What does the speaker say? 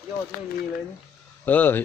ยอดไม่มีเลยนี่